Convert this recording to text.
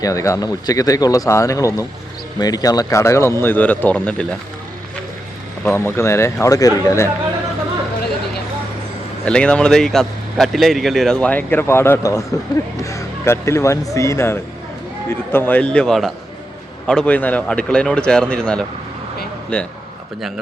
മതി. കാരണം ഉച്ചക്കത്തേക്കുള്ള സാധനങ്ങളൊന്നും മേടിക്കാനുള്ള കടകളൊന്നും ഇതുവരെ തുറന്നിട്ടില്ല. അപ്പോൾ നമുക്ക് നേരെ അവിടെ കയറിയില്ല അല്ലേ? അല്ലെങ്കിൽ നമ്മളിത് ഈ കട്ടിലായിരിക്കേണ്ടി വരും. അത് ഭയങ്കര പാടാട്ടോ. കട്ടിൽ വൻ സീനാണ്, ഇരുത്തം വലിയ പാടാ. അവിടെ പോയിരുന്നാലോ, അടുക്കളേനോട് ചേർന്നിരുന്നാലോ അല്ലേ? അപ്പം ഞങ്ങൾ.